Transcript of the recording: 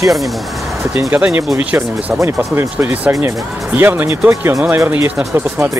Вечернему. Кстати, я никогда не был в вечернем Лиссабоне. Посмотрим, что здесь с огнями. Явно не Токио, но, наверное, есть на что посмотреть.